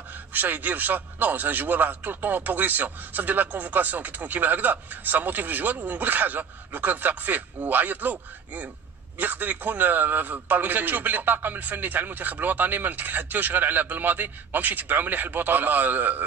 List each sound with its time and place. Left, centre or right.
0.3 s a man's voice: right